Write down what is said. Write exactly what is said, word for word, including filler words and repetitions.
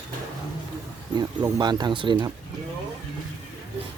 เนี่ยโรงพยาบาลทางสุรินทร์ครับ